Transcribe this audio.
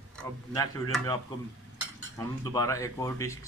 अब next video में आपको हम दोबारा एक और डिश।